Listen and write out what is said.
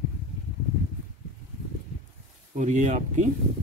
और ये आपकी।